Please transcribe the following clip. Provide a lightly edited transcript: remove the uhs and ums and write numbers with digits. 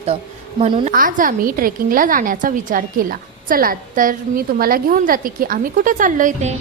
म्हणून आज आम्ही ट्रेकिंगला जाण्याचा विचार केला. चला तर मी तुम्हाला घेऊन जाते की आम्ही कुठे चाललोय ते.